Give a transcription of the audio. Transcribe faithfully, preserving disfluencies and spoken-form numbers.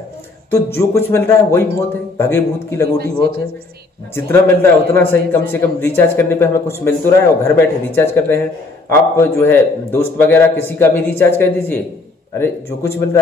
तो जो कुछ मिल रहा है वही बहुत है, भगे भूत की लंगोटी बहुत है। जितना मिल रहा है उतना सही, कम से कम रिचार्ज करने पे हमें कुछ मिल तो रहा है और घर बैठे रिचार्ज कर रहे हैं। आप जो है दोस्त वगैरह किसी का भी रिचार्ज कर दीजिए, अरे जो कुछ मिल रहा है।